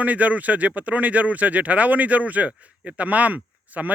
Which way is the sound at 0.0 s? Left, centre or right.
Right.